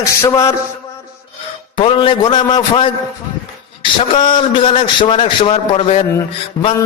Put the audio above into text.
100 বার পড়লে গুনাহ মাফ হয়। সকাল বিকাল 100 বার 100 বার পড়বেন।